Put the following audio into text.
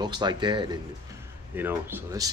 Jokes like that, and you know, so let's